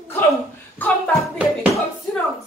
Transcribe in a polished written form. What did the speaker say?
Come, come back, baby. Come sit down.